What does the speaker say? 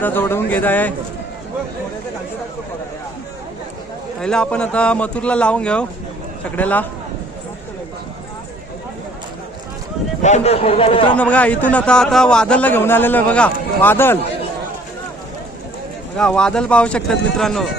आता जोडून घेत आहे. पहिला आपण आता मथुरला लावून घेऊ छकड्याला. मित्रांनो बघा, इथून आता आता वादलला घेऊन आलेलो आहे. बघा वादल, बघा वादल पाहू शकतात मित्रांनो.